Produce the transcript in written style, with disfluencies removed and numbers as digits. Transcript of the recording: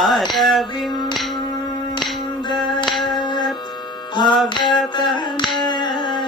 Aravinda Bhavatana.